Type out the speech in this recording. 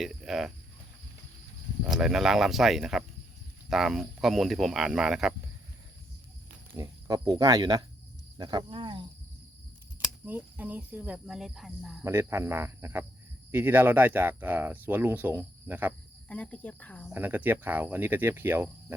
อะไรนะล้างลำไส้นะครับ ตามข้อมูลที่ผมอ่านมานะครับ นี่ก็ปลูกง่ายอยู่นะครับ ปลูกง่าย นี่อันนี้ซื้อแบบเมล็ดพันธุ์มา เมล็ดพันธุ์มานะครับ ปีที่แล้วเราได้จากสวนลุงสงนะครับ อันนั้นกระเจี๊ยบขาว อันนั้นกระเจี๊ยบขาว อันนี้กระเจี๊ยบเขียวนะ